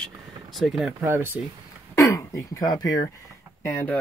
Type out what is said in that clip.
so you can have privacy. You can come up here and